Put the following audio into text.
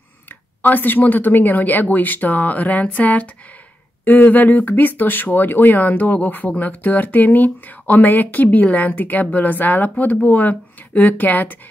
Azt is mondhatom, igen, hogy egoista rendszert, ővelük biztos, hogy olyan dolgok fognak történni, amelyek kibillentik ebből az állapotból őket.